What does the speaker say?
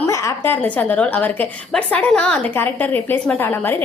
ரொம்ப ஆப்டா இருந்துச்சு அந்த ரோல் அவருக்கு. பட் சடனா அந்த கேரக்டர் ரிப்ளேஸ்மெண்ட் ஆன மாதிரி.